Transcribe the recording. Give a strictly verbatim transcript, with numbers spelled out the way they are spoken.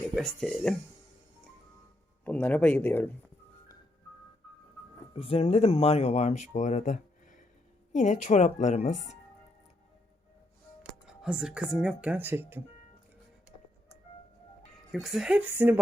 Gösterelim. Bunlara bayılıyorum. Üzerimde de Mario varmış bu arada. Yine çoraplarımız. Hazır kızım yokken çektim. Yoksa hepsini.